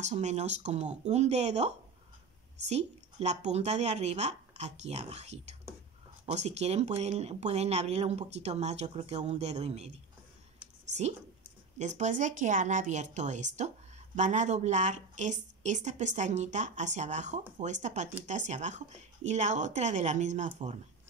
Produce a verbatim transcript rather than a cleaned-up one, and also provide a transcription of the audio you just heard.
O menos como un dedo, ¿sí? La punta de arriba aquí abajito. O si quieren pueden, pueden abrirlo un poquito más, yo creo que un dedo y medio, ¿sí? Después de que han abierto esto, van a doblar es, esta pestañita hacia abajo o esta patita hacia abajo y la otra de la misma forma.